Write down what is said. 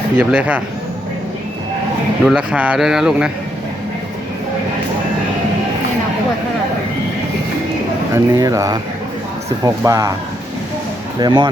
หยิบเลยค่ะ ดูราคาด้วยนะลูกนะ นี่นะขวดเท่าไหร่ อันนี้เหรอ 16 บาท เลมอน